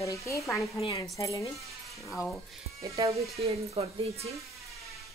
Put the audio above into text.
କରିକି ପାଣି ଫାଣି ଆଣି ସାରିଲିଣି ଆଉ ଏଟାକୁ ବି କ୍ଲିନ୍ କରିଦେଇଛି।